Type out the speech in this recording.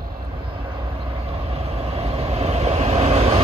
(no speech)